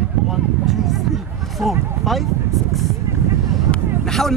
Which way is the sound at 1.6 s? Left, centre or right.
Right.